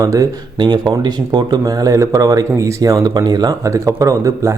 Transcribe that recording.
வந்து நீங்கள் ஃபவுண்டேஷன் போட்டு மேலே எழுப்புற வரைக்கும் ஈஸியாக வந்து பண்ணிடலாம். அதுக்கப்புறம் வந்து.